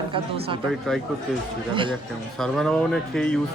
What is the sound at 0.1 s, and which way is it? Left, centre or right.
Speech, centre.